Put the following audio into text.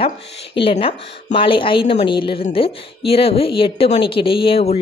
இல்லைன்னா மாலை 5 மணியிலிருந்து இரவு 8 மணிக்கு இடையே உள்ள.